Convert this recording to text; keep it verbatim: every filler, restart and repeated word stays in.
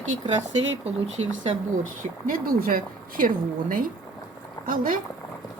Такий красивий получився борщик. Не дуже червоний, але